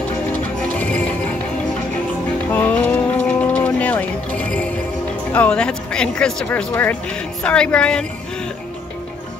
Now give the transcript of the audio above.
Oh, Nelly. Oh, that's Brian Christopher's word. Sorry, Brian.